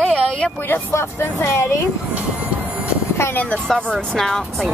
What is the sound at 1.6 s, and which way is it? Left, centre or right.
Speech, left.